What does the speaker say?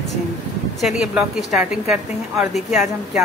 अच्छे हैं। चलिए ब्लॉग की स्टार्टिंग करते हैं और देखिए आज हम क्या।